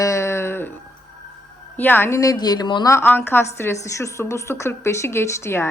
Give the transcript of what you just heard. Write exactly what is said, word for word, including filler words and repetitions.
Yani ne diyelim ona, ankastresi şusu busu kırk beşi geçti yani.